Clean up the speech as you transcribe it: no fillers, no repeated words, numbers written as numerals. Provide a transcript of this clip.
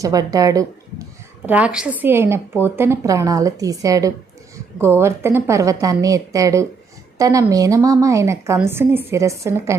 రాక్షసి అయిన పోతన ప్రాణాలు తీశాడు. గోవర్ధన పర్వతాన్ని ఎత్తాడు. తన మేనమామ అయిన కంసుని శిరస్సును.